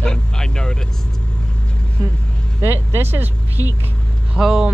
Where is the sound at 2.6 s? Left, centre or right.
Right.